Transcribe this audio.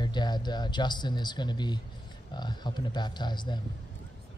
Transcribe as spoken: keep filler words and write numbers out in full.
Their dad, uh, Justin, is gonna be, uh, helping to baptize them.